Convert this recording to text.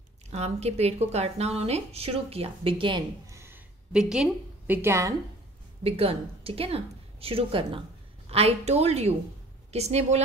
आम के पेड़ को काटना उन्होंने शुरू किया। Began, begin, began, begun, ठीक है ना, शुरू करना। I told you, किसने बोला?